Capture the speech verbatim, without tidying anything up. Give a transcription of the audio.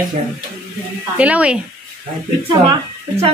Tilaw eh. Pizza ba? Pizza.